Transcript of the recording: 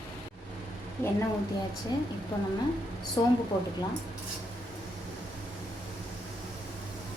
எண்ணெய் ஊற்றியாச்சு. இப்போ நம்ம சோம்பு போட்டுக்கலாம்.